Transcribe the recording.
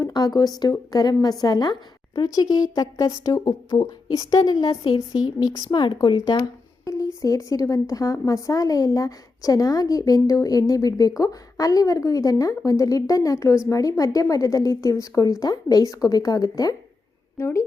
ಆಗೋಷ್ಟು ಗರಂ ಮಸಾಲ, ರುಚಿಗೆ ತಕ್ಕಷ್ಟು ಉಪ್ಪು, ಇಷ್ಟನ್ನೆಲ್ಲ ಸೇರಿಸಿ ಮಿಕ್ಸ್ ಮಾಡ್ಕೊಳ್ತಾ ಇಲ್ಲಿ ಸೇರಿಸಿರುವಂತಹ ಮಸಾಲೆ ಎಲ್ಲ ಚೆನ್ನಾಗಿ ಬೆಂದು ಎಣ್ಣೆ ಬಿಡಬೇಕು. ಅಲ್ಲಿವರೆಗೂ ಇದನ್ನು ಒಂದು ಲಿಡ್ಡನ್ನು ಕ್ಲೋಸ್ ಮಾಡಿ ಮಧ್ಯ ಮಧ್ಯದಲ್ಲಿ ತಿರುಗಿಸ್ಕೊಳ್ತಾ ಬೇಯಿಸ್ಕೋಬೇಕಾಗುತ್ತೆ. ನೋಡಿ.